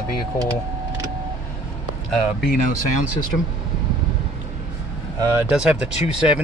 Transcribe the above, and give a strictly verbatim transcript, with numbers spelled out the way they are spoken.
Vehicle, uh, B and O sound system. Uh, it does have the two seventy.